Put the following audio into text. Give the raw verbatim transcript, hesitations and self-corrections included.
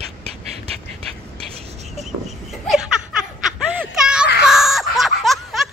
Kapok.